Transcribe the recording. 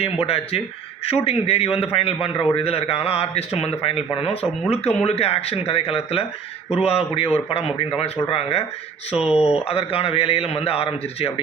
போட்டாச்சு. ஷூட்டிங் தேதி வந்து ஃபைனல் பண்ணுற ஒரு இதில் இருக்காங்கன்னா ஆர்டிஸ்ட்டும் வந்து ஃபைனல் பண்ணணும். ஸோ முழுக்க முழுக்க ஆக்ஷன் கதைக்களத்தில் உருவாகக்கூடிய ஒரு படம் அப்படின்ற மாதிரி சொல்கிறாங்க. ஸோ அதற்கான வேலைகளும் வந்து ஆரம்பிச்சிருச்சு. அப்படி.